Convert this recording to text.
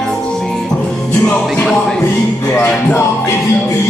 You know who I be. You already know. MVP.